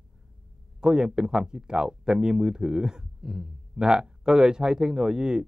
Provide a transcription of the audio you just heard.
ก็ยังเป็นความคิดเก่า แต่มีมือถือ นะฮะก็เลยใช้เทคโนโลยี